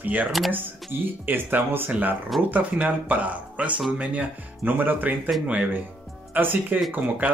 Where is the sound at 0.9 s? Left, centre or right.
Right.